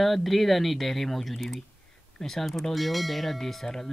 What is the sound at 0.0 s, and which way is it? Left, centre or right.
Speech, centre.